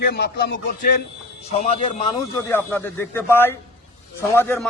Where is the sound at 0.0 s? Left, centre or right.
Left.